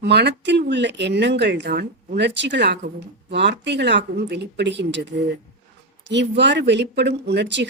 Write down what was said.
மனத்தில் உள்ள எண்ணங்கள்தான் உணர்ச்சிகளாகவும் வார்த்தைகளாகவும் வெளிப்படுகின்றது. இவ்வாறு வெளிப்படும் உணர்ச்சிகள்.